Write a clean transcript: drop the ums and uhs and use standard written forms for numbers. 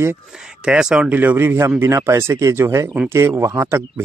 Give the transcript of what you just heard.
Cash on delivery भी हम बिना पैसे के जो है उनके वहाँ तक।